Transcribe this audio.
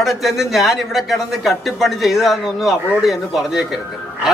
അവിടെ ചെന്ന് ഞാൻ ഇവിടെ കിടന്ന് കട്ടിപ്പണി ചെയ്തതാന്നൊന്നും അവളോട് എന്ന് പറഞ്ഞേക്കരുത്.